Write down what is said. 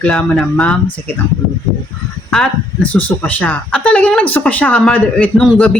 Reklamo na, "Ma'am, sakit ang ulo ko." At nasusuka siya. At talagang nagsuka siya, Mother Earth, nung gabi.